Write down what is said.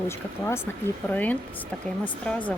Класна і принт з такими стразами.